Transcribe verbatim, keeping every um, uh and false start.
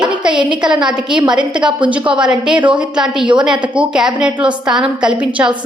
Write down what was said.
స్థానిక ఎన్నికల నాటికి మరింతగా పుంజుకోవాలంటే రోహిత్ లాంటి యువనేతకు కేబినెట్లో స్థానం కల్పించాల్సిన.